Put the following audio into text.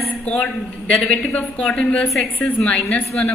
Cot derivative of cot inverse x is minus 1.